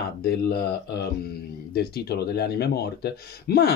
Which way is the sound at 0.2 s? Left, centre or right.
Left.